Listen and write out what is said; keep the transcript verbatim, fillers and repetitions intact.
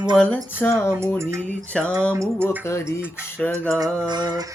వలచాము నిలిచాము ఒక దీక్షగా.